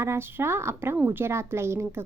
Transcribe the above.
மகாராஷ்டிரா அப்புறம் குஜராத்தில் இருக்க.